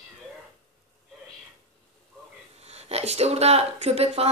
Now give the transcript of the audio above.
İşte burada köpek falan.